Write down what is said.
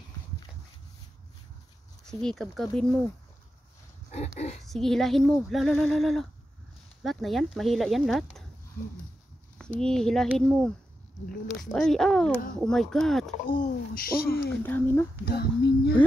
Sige, kabkabin mo. Sige, hilahin mo. La, la, la, la, la, la. Lahat na yan. Mahila yan lahat. Sige, hilahin mo. Ay, oh. Oh my God. Oh, shit. Oh, ang dami, no? Dami niya.